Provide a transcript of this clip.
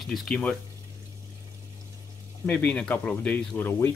The skimmer maybe in a couple of days or a week.